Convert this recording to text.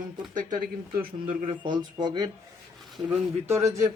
প্রত্যেকটারই কিন্তু সুন্দর করে ফলস পকেট এবং ভিতরে যে